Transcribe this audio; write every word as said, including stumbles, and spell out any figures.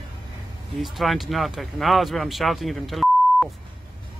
He's trying to now take. Now is where I'm shouting at him, telling him off.